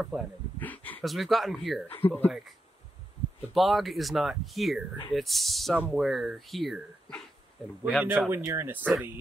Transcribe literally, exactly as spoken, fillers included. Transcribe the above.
Planning. Because we've gotten here, but like, the bog is not here. It's somewhere here. And we haven't Well, you know when found it. you're in a city.